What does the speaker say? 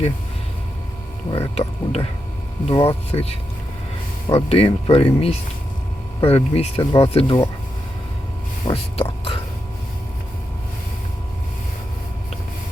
Давай так буде. 21, передмістя 22. Ось так.